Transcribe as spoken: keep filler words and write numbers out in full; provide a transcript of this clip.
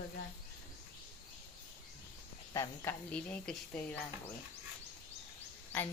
बघा, आता मी काढलेली आहे कशी तरी रांगोळी. आणि.